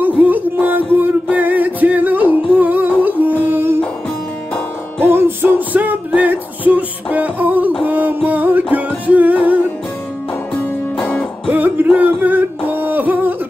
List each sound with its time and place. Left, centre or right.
0.0 s music: right
5.0 s music: right
10.6 s music: left
11.5 s music: right